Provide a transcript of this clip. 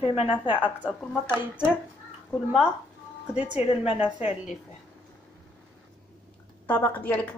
فيه منافع أكثر. كل ما طيبته كل ما قضيتي على المنافع اللي فيه. الطبق ديالك.